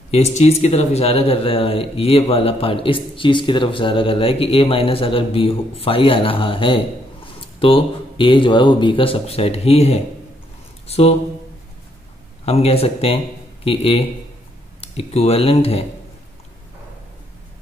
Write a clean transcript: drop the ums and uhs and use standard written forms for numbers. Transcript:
ये इस चीज़ की तरफ इशारा कर रहा है, ये वाला पार्ट इस चीज़ की तरफ इशारा कर रहा है कि ए माइनस अगर बी फाई आ रहा है तो ए जो है वो बी का सबसेट ही है। सो हम कह सकते हैं कि ए इक्विवेलेंट है।